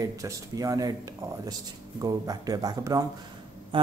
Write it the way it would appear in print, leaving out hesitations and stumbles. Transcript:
Just be on it or just go back to your backup ROM.